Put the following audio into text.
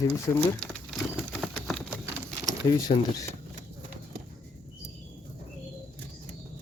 Heavy সুন্দর, heavy সুন্দর।